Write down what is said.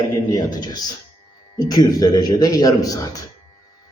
Gerginliğe atacağız. 200 derecede yarım saat.